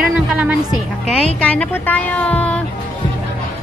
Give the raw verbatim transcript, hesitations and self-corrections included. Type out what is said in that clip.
Meron ng kalamansi. Okay, kain na po tayo.